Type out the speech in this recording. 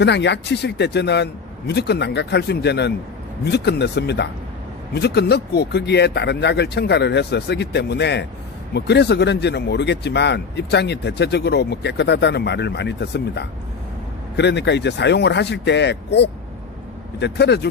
그냥 약 치실 때 저는 무조건 난각칼슘제는 무조건 넣습니다. 무조건 넣고 거기에 다른 약을 첨가를 해서 쓰기 때문에 뭐 그래서 그런지는 모르겠지만 입장이 대체적으로 뭐 깨끗하다는 말을 많이 듣습니다. 그러니까 이제 사용을 하실 때 꼭 이제 털어줄.